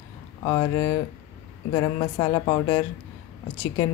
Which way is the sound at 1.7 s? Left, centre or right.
Centre.